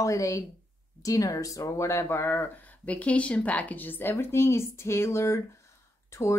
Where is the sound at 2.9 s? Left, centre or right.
Centre.